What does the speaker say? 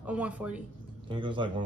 Or 140? I think it was like